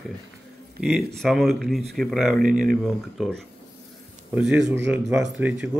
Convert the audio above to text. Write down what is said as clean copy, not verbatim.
И самое клиническое проявление ребенка тоже. Вот здесь уже 23 год.